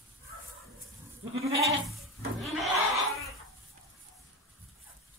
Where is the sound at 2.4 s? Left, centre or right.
Centre.